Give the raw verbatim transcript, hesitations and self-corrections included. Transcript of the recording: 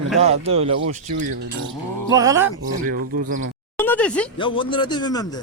Daha da öyle boş cıvıyor böyle. Bak hele. Oraya olduğu zaman. Ne desin? Ya on lira dememem de.